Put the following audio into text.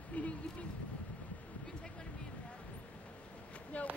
You take one of me and Dad. No.